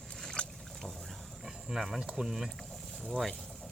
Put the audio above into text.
พอแล้ว น้ำมันขุ่นไหม โอ้ย